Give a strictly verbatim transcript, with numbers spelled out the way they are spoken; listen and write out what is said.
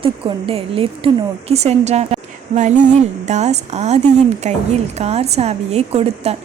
கொண்டு லிப்ட் நோக்கி சென்றான். வழியில் தாஸ் ஆதியின் கையில் கார் சாவியை கொடுத்தான்.